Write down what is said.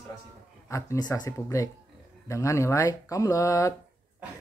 Administrasi Publik dengan nilai cum laude.